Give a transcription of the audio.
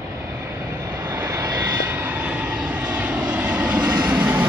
(no speech)